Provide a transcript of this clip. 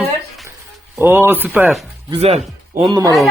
Oo, süper. Güzel. 10 numara oldu.